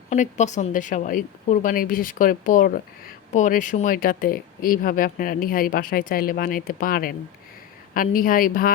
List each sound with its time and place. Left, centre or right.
0.1 s speech: left